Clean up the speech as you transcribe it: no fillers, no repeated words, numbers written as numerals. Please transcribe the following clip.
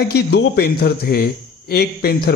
कि दो पेंथर थे, एक पेंथर।